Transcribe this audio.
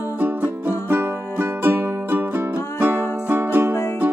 To find thee, I asked the fate.